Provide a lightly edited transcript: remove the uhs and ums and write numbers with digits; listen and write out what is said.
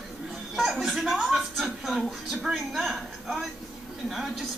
That was an afterthought to bring that. I just.